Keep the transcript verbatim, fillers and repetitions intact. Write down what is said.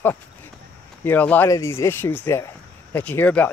You know, a lot of these issues that, that you hear about.